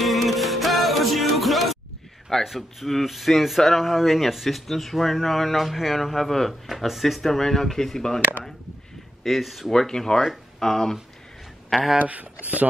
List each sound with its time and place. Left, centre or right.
0.0 s music: centre
2.4 s speech: centre
9.2 s speech: centre
9.7 s speech: centre
12.0 s speech: right